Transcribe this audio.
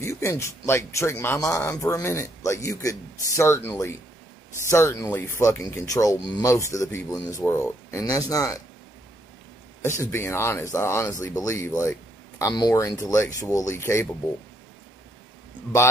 You can, like, trick my mind for a minute. Like, you could certainly, certainly fucking control most of the people in this world. And that's not, that's just being honest. I honestly believe, like, I'm more intellectually capable by